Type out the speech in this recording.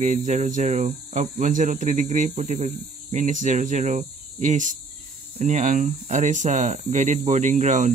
00 up 103 degree 45 minutes 00 east. Unya ang ari sa guided boarding ground.